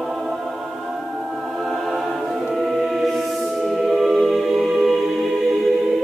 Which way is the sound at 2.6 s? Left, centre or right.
Centre.